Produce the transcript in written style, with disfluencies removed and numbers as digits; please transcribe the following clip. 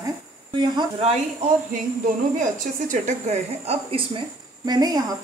है। तो यहाँ राई और हींग दोनों भी अच्छे से चटक गए हैं। अब इसमें मैंने यहाँ